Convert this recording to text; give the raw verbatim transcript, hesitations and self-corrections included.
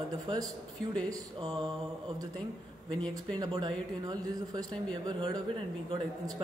The first few days uh, of the thing, when he explained about I O T and all, this is the first time we ever heard of it and we got inspired.